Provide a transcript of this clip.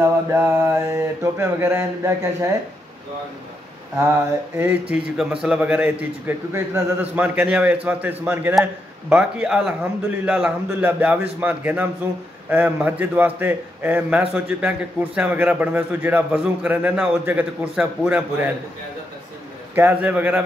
अलावा ॿिया टोपियां वगैरह आहिनि, ॿिया क्या शइ है? हाँ, ये थी चुका मसला वगैरह ये थी चुके, क्योंकि इतना ज़्यादा सामान कहने आवे, इस वास्ते सामान कहना है। बाकी अल्हम्दुलिल्लाह अल्हम्दुलिल्लाह ॿिया भी सामान घिन आमसूं मस्जिद वास्ते। मैं सोची पिया कि कुर्सियां वगैरह बनवेसूं, जेड़ा वज़ू करेंदे ना उस जगह ते कुर्सियां पूरे पूरे आहिनि, कैज़े वगैरह।